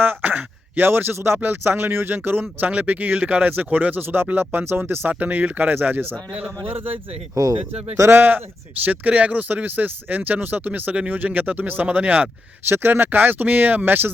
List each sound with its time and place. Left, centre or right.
0.0 s a sound: right
0.9 s speech: right
1.4 s speech: right
2.1 s speech: right
4.0 s speech: right
4.3 s speech: right
4.6 s speech: right
5.2 s speech: right
8.1 s speech: right
8.8 s speech: right
12.6 s speech: right
13.1 s speech: right